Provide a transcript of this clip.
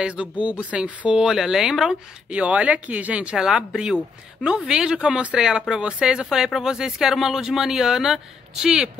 Do bulbo sem folha, lembram? E olha aqui, gente, ela abriu. No vídeo que eu mostrei ela pra vocês, eu falei pra vocês que era uma Lueddemanniana tipo.